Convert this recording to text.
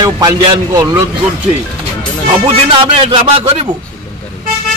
ପାଣ୍ଡିଆନଙ୍କୁ ଅନୁରୋଧ କରୁଛି, ସବୁଦିନ ଆମେ ଡ୍ରାମା କରିବୁ।